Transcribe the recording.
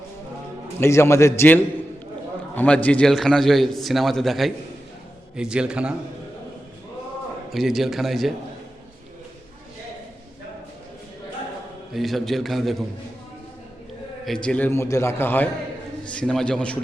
এই যে আমাদের জেল, আমরা যে জেলখানা যে সিনেমাতে দেখাই, এই জেলখানা, এই যে জেলখানা, এই সব জেলখানা দেখুন। এই জেলের মধ্যে রাখা হয় সিনেমা যখন শুটিং।